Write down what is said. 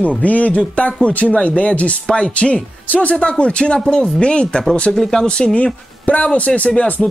O vídeo, tá curtindo a ideia de Spy Team? Se você tá curtindo, aproveita para você clicar no sininho para você receber as